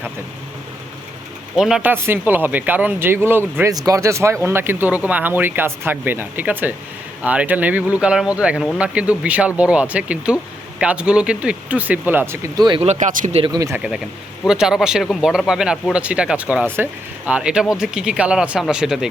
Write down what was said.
হাতেন। ওড়নাটা সিম্পল হবে, কারণ যেগুলো ড্রেস গর্জেস হয় ওড়না কিন্তু ওরকম আহামরি কাজ থাকবে না, ঠিক আছে? আর এটা নেভি ব্লু কালারের মধ্যে দেখেন, ওড়না কিন্তু বিশাল বড় আছে, কিন্তু কাজগুলো কিন্তু একটু সিম্পল আছে, কিন্তু এগুলো কাজ কিন্তু এরকমই থাকে। দেখেন পুরো চারপাশে এরকম বর্ডার পাবেন আর পুরোটা ছিটা কাজ করা আছে। আর এটার মধ্যে কী কী কালার আছে আমরা সেটা দেখব।